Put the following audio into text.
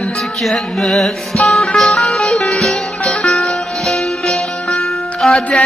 Tükenmez. Kader.